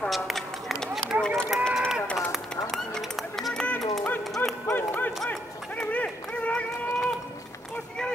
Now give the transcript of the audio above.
12秒87、12秒25。